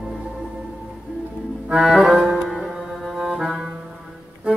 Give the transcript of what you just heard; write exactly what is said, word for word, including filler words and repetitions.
(no speech)